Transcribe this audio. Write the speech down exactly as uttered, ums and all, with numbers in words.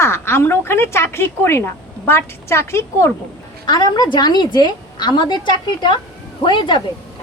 আমরা ওখানে চাকরি করি না, বাট চাকরি করব। আর আমরা জানি যে আমাদের চাকরিটা হয়ে যাবে।